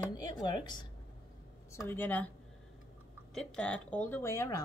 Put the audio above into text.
And it works. So we're gonna dip that all the way around.